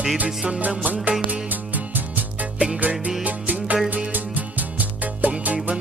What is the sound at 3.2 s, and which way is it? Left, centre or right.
Music, right.